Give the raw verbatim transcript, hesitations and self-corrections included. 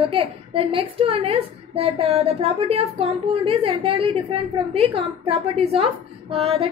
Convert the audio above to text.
Okay, the next one is that uh, the property of compound is entirely different from the properties of uh, the.